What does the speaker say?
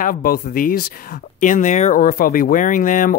Have both of these in there, or if I'll be wearing them.